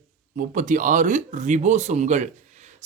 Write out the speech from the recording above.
36 ரிபோசோம்கள்.